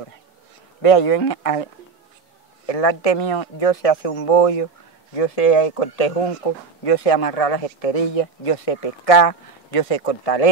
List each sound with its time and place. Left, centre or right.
0.8 s speech: left
2.6 s a man's voice: left
3.2 s speech: left
5.1 s speech: left
6.8 s speech: left